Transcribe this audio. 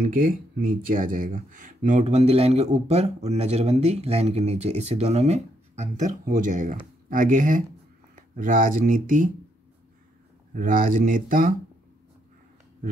के नीचे आ जाएगा। नोटबंदी लाइन के ऊपर और नज़रबंदी लाइन के नीचे, इससे दोनों में अंतर हो जाएगा। आगे है राजनीति, राजनेता,